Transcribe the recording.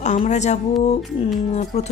আমরা যাব। প্রথমে।